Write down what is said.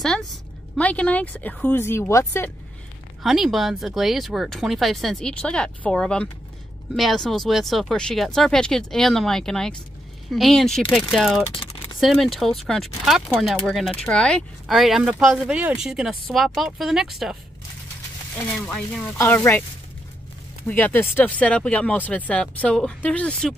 Cents. Mike and Ike's, Whoozy What's It? Honey Buns, a glaze, were 25 cents each, so I got 4 of them. Madison was with, so of course she got Sour Patch Kids and the Mike and Ike's. And she picked out Cinnamon Toast Crunch popcorn that we're going to try. All right, I'm going to pause the video and she's going to swap out for the next stuff. And then are you going to record? All right. We got this stuff set up. We got most of it set up. So there's a super